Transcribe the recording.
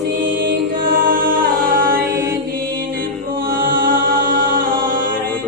Din.